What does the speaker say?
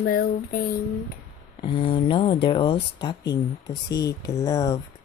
Moving. No, they're all stopping to see, to love.